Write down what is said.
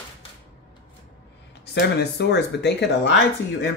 Seven of Swords, but they could have lied to you,